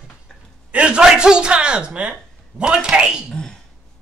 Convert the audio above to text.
It's Drake 2 times, man. 1K.